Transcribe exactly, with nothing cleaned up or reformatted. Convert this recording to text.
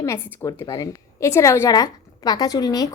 Message করতে পারেন। এছাড়াও যারা পাকা চুল নিয়ে।